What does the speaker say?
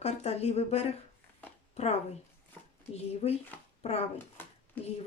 Карта лівий берег, правий, лівий, правий, лівий.